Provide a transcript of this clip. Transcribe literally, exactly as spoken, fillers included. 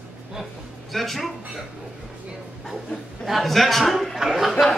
Is that true? Is that true?